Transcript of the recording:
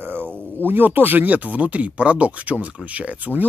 У него тоже нет внутри, парадокс в чем заключается. У него